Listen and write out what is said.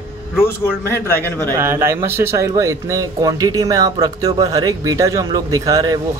Rose gold में है, dragon variety. And I must say Sahil भाई, इतने क्वांटिटी में आप रखते हो, पर हर एक बीटा जो हम लोग दिखा रहे हैं वो।